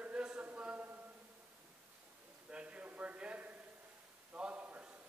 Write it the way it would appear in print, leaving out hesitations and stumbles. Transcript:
Discipline that you forget God's mercy.